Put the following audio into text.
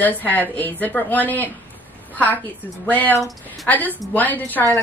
Does have a zipper on it, pockets as well. I just wanted to try. Like